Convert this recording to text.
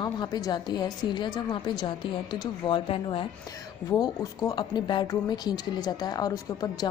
वहाँ पे जाती है, सीलिया जब वहाँ पे जाती है तो जो वॉलपेनो है वो उसको अपने बेडरूम में खींच के ले जाता है और उसके ऊपर।